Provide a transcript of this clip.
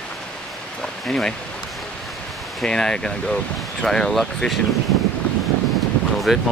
But anyway, Kay and I are gonna go try our luck fishing a little bit.